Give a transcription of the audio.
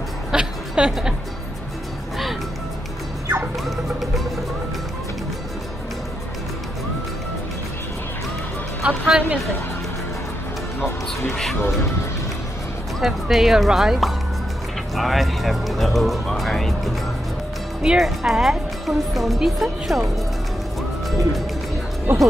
What time is it? Not too sure. Have they arrived? I have no idea. We're at Ponsonby Central. Oh,